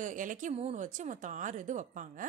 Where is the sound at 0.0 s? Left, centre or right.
Right.